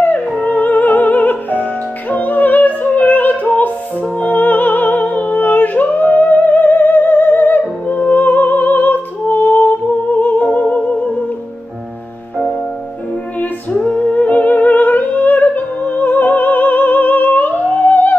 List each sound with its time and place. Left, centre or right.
0.0 s music: left
13.7 s music: left